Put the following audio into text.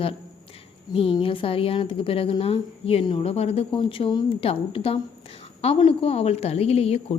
நீங்கள் சரியானதுக்கு பிறகுனா என்னோட வர்றது கொஞ்சம் டவுட் தான். அவனுக்கும் அவள் தலையிலேயே.